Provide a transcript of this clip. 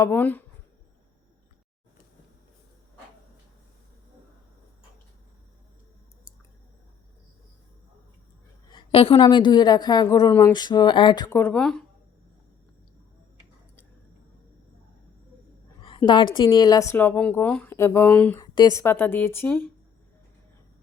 লবণ। এখন আমি ধুয়ে রাখা গরুর মাংস অ্যাড করব। দারচিনি, এলাচ, লবঙ্গ এবং তেজপাতা দিয়েছি।